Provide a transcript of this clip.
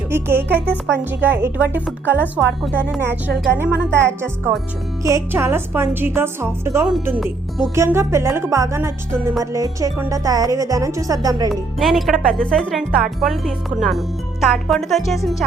ఈ కేక్ అయితే స్పంజీగా ఎటువంటి ఫుడ్ కలర్స్ వాడుకుంటేనే న్యాచురల్ గానే మనం తయారు చేసుకోవచ్చు. కేక్ చాలా స్పంజీగా సాఫ్ట్ గా ఉంటుంది. ముఖ్యంగా పిల్లలకు బాగా నచ్చుతుంది. మరి లేట్ చేయకుండా తయారీ విధానం చూసేద్దాం రండి. నేను ఇక్కడ పెద్ద సైజు 2 తాటిపళ్ళు తీసుకున్నాను. తాటిపండుతో చేసిన